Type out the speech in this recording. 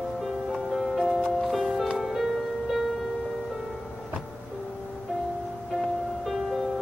(no speech)